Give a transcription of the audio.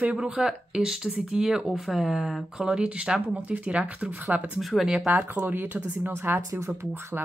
Viel brauche, ist, dass ich die auf ein kolorierte Stempelmotiv direkt draufklebe. Zum Beispiel, wenn ich einen Bär koloriert habe, dass ich noch ein Herzchen auf den Bauch klebe.